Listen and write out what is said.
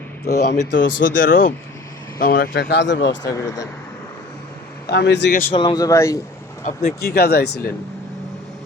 তো আমি তো সৌদি আরব, তো আমার একটা কাজের ব্যবস্থা করে দেন। তা আমি জিজ্ঞেস করলাম যে ভাই আপনি কি কাজে আইছিলেন?